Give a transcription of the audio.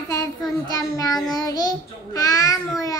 손자 며느리 다 모여.